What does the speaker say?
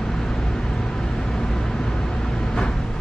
(no speech)